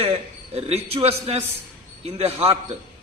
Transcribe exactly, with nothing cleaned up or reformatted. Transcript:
Righteousness in the heart.